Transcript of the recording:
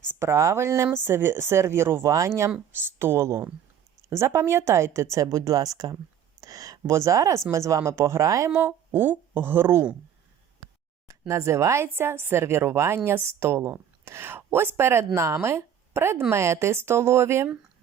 З правильним сервіруванням столу. Запам'ятайте це, будь ласка. Бо зараз ми з вами пограємо у гру. Називається сервірування столу. Ось перед нами предмети столові.